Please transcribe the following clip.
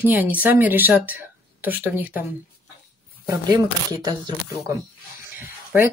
Они сами решат то, что в них там проблемы какие-то с друг другом.